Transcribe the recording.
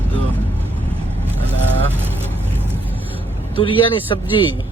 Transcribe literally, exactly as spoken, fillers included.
જો, અને તુરિયાની સબ્જી.